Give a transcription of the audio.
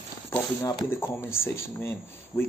Popping up in the comment section, man. We